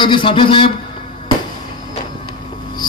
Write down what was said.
Sathe Saheb.